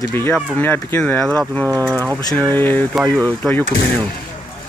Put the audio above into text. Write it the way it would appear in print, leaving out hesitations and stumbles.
Την πηγή από μια επικίνδυνη έδρα όπως είναι του Αγίου Κουμινίου.